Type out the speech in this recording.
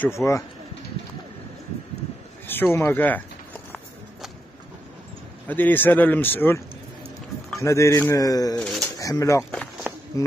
شوفوه حشومه كاع. هذه رسالة للمسؤول، حنا دايرين حمله.